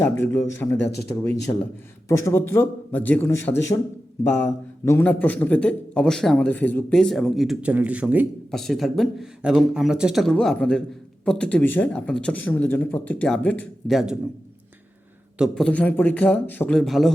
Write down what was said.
আপডেটগুলো সামনে দেওয়ার চেষ্টা করবো ইনশাল্লাহ। প্রশ্নপত্র বা যে কোনো সাজেশন বা নমুনা প্রশ্ন পেতে অবশ্যই আমাদের ফেসবুক পেজ এবং ইউটিউব চ্যানেলটির সঙ্গেই পাশে থাকবেন এবং আমরা চেষ্টা করব আপনাদের প্রত্যেকটি বিষয় আপনাদের ছোটো শ্রমিকদের জন্য প্রত্যেকটি আপডেট দেওয়ার জন্য। তো প্রথম সাময়িক পরীক্ষা সকলের ভালো।